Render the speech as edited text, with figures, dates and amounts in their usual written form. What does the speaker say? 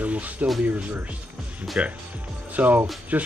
It will still be reversed. Okay. So just